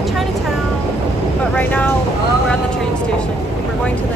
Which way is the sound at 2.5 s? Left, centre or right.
Centre.